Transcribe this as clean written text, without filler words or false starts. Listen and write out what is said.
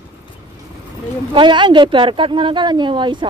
Kayake nggih barcode ngono kan nyewa iso.